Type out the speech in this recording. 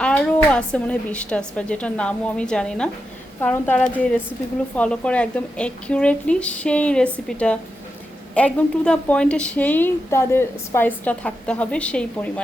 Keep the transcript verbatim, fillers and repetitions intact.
আরও আছে মনে হয় বিশটা স্পাইস, যেটার নামও আমি জানি না, কারণ তারা যে রেসিপিগুলো ফলো করে একদম অ্যাকিউরেটলি সেই রেসিপিটা একদম টু the পয়েন্টে সেই তাদের স্পাইসটা থাকতে হবে সেই পরিমাণ।